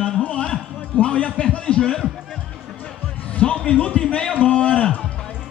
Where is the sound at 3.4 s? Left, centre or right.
Left.